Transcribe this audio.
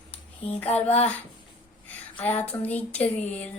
Galiba hayatımda ilk kez yiyorum.